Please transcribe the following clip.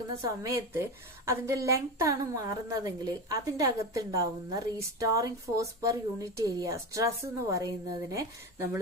സമയത്ത് അതിന്റെ ലെങ്ത് ആണ് മാറുന്നതെങ്കിൽ അതിന്റെ അകത്തുണ്ടാവുന്ന restoring force per unit area stress എന്ന് പറയുന്നതിനെ നമ്മൾ